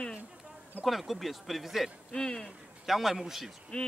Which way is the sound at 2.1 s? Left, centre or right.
Centre.